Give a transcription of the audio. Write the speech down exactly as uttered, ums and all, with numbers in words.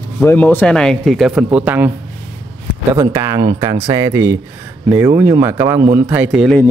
Với mẫu xe này thì cái phần pô tăng, cái phần càng càng xe thì nếu như mà các bác muốn thay thế lên.